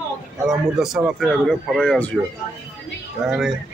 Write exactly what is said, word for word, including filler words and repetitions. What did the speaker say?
Adam burada salataya bile para yazıyor. Yani.